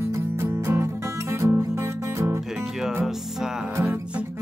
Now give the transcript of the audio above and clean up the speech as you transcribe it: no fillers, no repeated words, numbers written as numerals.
Pick your sides.